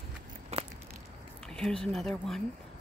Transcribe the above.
Here's another one.